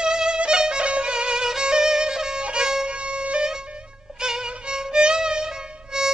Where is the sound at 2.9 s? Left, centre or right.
Right.